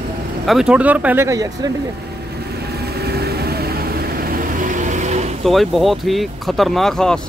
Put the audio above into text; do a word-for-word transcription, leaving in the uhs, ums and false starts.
अभी थोड़ी देर पहले का ये एक्सीडेंट ही है। तो भाई बहुत ही खतरनाक हादसा।